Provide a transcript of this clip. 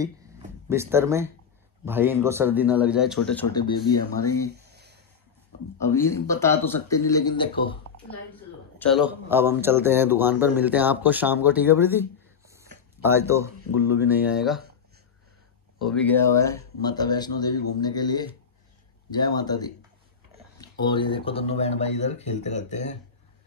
बिस्तर में। भाई इनको सर्दी ना लग जाए, छोटे छोटे बेबी है हमारे। अभी बता तो सकते नहीं, लेकिन देखो। चलो अब हम चलते हैं दुकान पर, मिलते हैं आपको शाम को, ठीक है प्रीति? आज तो गुल्लू भी नहीं आएगा, वो भी गया हुआ है माता वैष्णो देवी घूमने के लिए। जय माता दी। और ये देखो दोनों बहन भाई इधर खेलते रहते हैं।